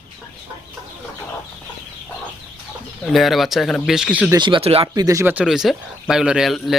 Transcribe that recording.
লেয়ারের বাচ্চা। এখানে বেশ কিছু দেশি বাচ্চা, 8 পিস দেশি বাচ্চা রয়েছে বা এগুলো।